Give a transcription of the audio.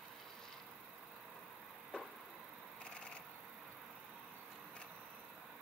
(no speech)